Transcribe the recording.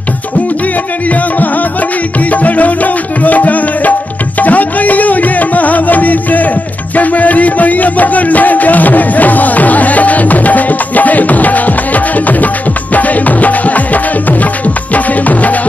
ऊंची अटरिया महाबली की चढ़ो न उतरो जाए, जा कहियो ये महाबली से कि मेरी मैया पकड़ ले जाए। इसे मारा है नजर से, इसे मारा है नजर से, इसे मारा है नजर से, इसे मारा।